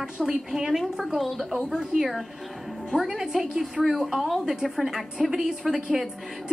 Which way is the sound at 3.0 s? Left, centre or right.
Centre.